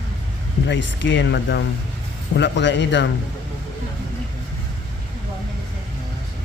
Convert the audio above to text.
Dry skin, madam. Wala pa gani, dam.